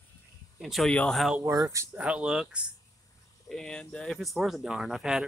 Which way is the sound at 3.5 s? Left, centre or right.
Centre.